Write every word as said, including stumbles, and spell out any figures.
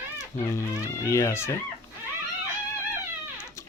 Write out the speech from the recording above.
ইয়ে আছে।